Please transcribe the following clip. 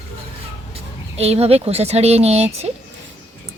এইভাবে খোসা ছাড়িয়ে নিয়েছি।